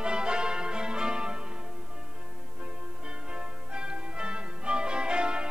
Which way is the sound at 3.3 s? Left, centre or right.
Right.